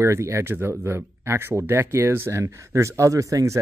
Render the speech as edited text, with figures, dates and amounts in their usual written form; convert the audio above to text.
Where the edge of the actual deck is, and there's other things that